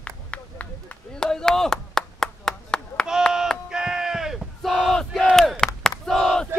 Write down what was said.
いいぞいいぞ。ソースケソースケ。